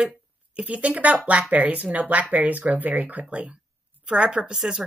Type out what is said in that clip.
If you think about blackberries, we know blackberries grow very quickly. For our purposes, we're